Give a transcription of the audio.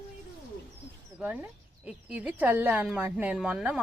ఇదిగోండి, ఇది చల్లే అనమాట. నేను మొన్న.